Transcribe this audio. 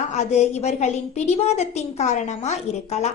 அது இவர்களின் பிடிவாதத்தின் காரணமா இருக்கலாம்.